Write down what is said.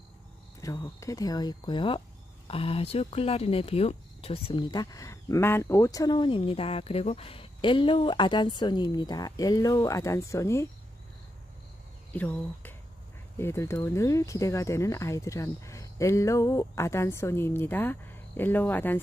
이렇게 되어 있고요. 아주 클라리네 비움 좋습니다. 15,000원입니다. 그리고 옐로우 아단소니입니다. 옐로우 아단소니 이렇게 얘들도 늘 기대가 되는 아이들은 옐로우 아단소니입니다. 옐로우.